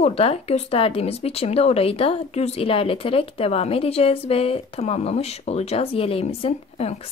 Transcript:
Burada gösterdiğimiz biçimde orayı da düz ilerleterek devam edeceğiz ve tamamlamış olacağız yeleğimizin ön kısmını.